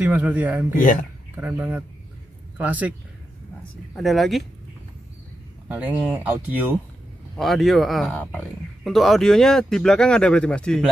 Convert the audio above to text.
Mas berarti ya AMG ya. Keren banget. Klasik. Ada lagi? Paling audio. Oh, audio. Ah. Nah, paling. Untuk audionya di belakang ada berarti Mas? Di